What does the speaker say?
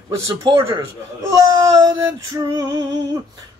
With supporters loud and true.